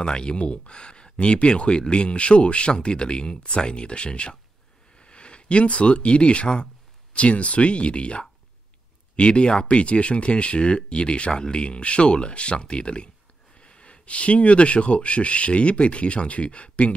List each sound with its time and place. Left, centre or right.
0.0 s speech: left